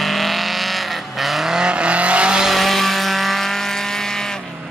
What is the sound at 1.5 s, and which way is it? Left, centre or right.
Vehicle, centre.